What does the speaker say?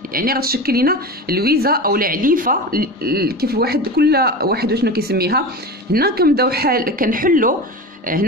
يعني غتشكل لينا لويزه او العليفه، كيف واحد كل واحد وشنو كيسميها. هنا كنبداو كنحلو. هنا.